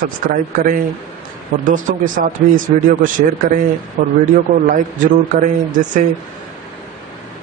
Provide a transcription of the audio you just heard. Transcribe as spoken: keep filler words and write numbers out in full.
Subscribe करें और दोस्तों के साथ भी इस वीडियो को शेयर करें और वीडियो को लाइक ज़रूर करें, जिससे।